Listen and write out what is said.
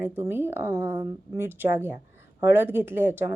आणि तुम्ही मिरच्या घ्या. हळद घेतली ह्याच्यामध्ये.